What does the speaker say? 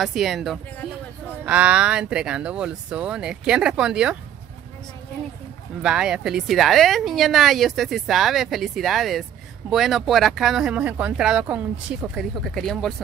Haciendo? Ah, entregando bolsones. ¿Quién respondió? Vaya, felicidades, niña Naye, usted sí sabe, felicidades. Bueno, por acá nos hemos encontrado con un chico que dijo que quería un bolsón.